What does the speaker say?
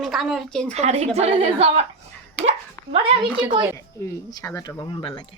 কানের চেঞ্জ করতে। আরেকজনের জামা, মানে আমি কি কই? এই সাদা টপ আমার ভালো লাগে।